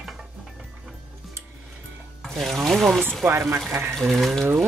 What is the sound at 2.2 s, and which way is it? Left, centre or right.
Speech, centre.